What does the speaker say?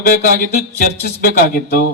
ಬೇಕಾಗಿದ್ದು, ಚರ್ಚಿಸಬೇಕಾಗಿತ್ತು.